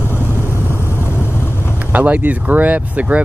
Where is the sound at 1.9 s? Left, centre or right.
Right.